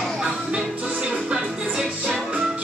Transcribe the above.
Mental synchronization.